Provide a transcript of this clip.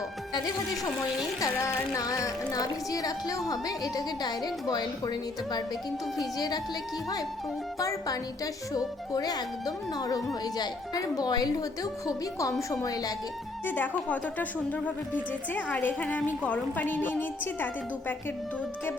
যাদের হাতে সময় নেই তারা না না ভিজিয়ে রাখলেও হবে, এটাকে ডাইরেক্ট বয়েল করে নিতে পারবে। কিন্তু ভিজিয়ে রাখলে কি হয়, প্রপার পানিটা সোক করে একদম নরম হয়ে যায়, আর বয়েলড হতেও খুবই কম সময় লাগে। যে দেখো কতটা সুন্দরভাবে ভিজেছে। আর এখানে আমি গরম পানি নিয়ে নিচ্ছি, তাতে 2 প্যাকেট দুধকে।